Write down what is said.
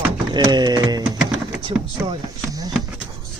Hey. Tilt and slide action there.